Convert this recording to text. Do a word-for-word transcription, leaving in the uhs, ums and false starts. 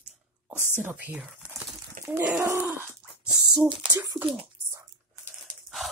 I'll sit up here. Yeah, so difficult.